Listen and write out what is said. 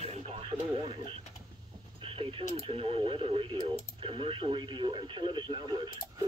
And possible warnings. Stay tuned to NOAA Weather Radio, commercial radio, and television outlets.